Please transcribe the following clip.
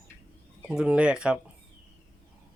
รุ่นแรกครับ